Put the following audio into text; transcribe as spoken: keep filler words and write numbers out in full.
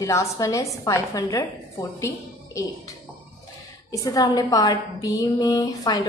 Last one is five hundred forty eight. इसी तरह हमने पार्ट बी में फाइंड।